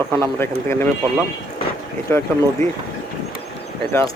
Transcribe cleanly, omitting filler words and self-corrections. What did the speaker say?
তখন আমরা এখান থেকে নেমে পড়লাম। এটাও একটা নদী, এটা।